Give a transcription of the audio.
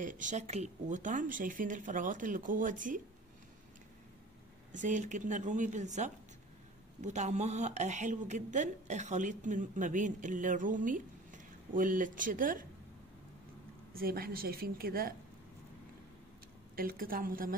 شكل وطعم. شايفين الفراغات اللي جوه دي زي الجبنة الرومي بالظبط، وطعمها حلو جدا، خليط من ما بين الرومي والتشيدر زي ما إحنا شايفين كده. القطع متماسكة.